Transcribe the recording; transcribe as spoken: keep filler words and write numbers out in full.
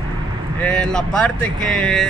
Eh, la parte que